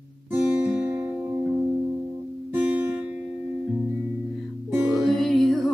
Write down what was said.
Would you